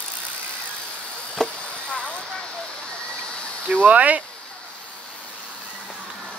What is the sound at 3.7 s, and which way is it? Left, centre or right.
Speech, right.